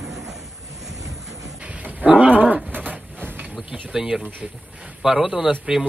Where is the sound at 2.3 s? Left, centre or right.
Right.